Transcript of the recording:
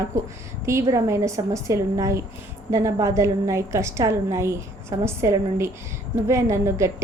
నాకు తీవ్రమైన సమస్యలున్నాయి, ధన బాధలున్నాయి, కష్టాలున్నాయి. సమస్యల నుండి నువ్వే నన్ను గట్టి.